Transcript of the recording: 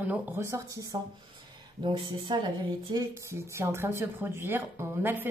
Nos ressortissants. Donc c'est ça la vérité qui est en train de se produire. On a le